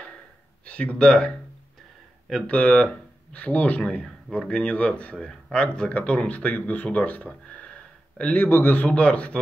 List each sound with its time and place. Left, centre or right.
0.7 s speech: left
2.4 s speech: left
4.0 s speech: centre; by 7.2 s left
7.2 s a sound: centre
8.5 s a man's voice: left
8.7 s speech: left